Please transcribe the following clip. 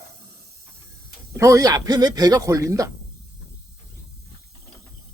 형, 이 앞에 내 배가 걸린다.